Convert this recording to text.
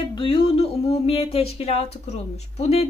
Duyun-u Umumiye Teşkilatı kurulmuş. Bu nedir?